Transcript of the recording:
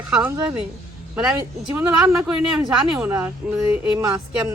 খাওয়ান জানি, মানে আমি জীবনে রান্না করিনি, আমি জানিও না এই মাছ কেমন।